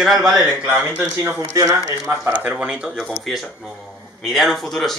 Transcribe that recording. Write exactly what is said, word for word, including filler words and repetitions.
¿Vale? El enclavamiento en sí no funciona, es más para hacer bonito, yo confieso. No... Mi idea en un futuro sí.